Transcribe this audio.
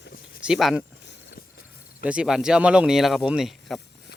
10 อัน เหลือ 10 อันจะเอามาลงนี้แล้วครับผมนี่ครับ